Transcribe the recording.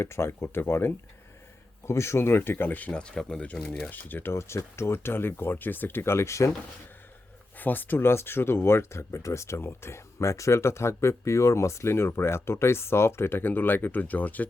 Try করতে পারেন। খুবই সুন্দর একটি কালেকশন আজকে আপনাদের জন্য নিয়ে আসছি, যেটা হচ্ছে টোটালি গর্জিয়াস একটি collection. First to last শুধু ওয়ার্ক থাকবে ড্রেসটার মধ্যে। ম্যাটেরিয়ালটা থাকবে পিওর মাসলিনের উপরে, এতটাই সফট, এটা কিন্তু লাইক একটু জর্জেট।